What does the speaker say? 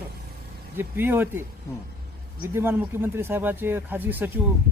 जे PA होते, विद्यमान मुख्यमंत्री साहेबाचे खाजगी सचिव.